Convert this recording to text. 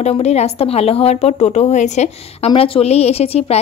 মোটামুটি রাস্তা ভালো হওয়ার পর টোটো হয়েছে, আমরা চলেই এসেছি প্রায়।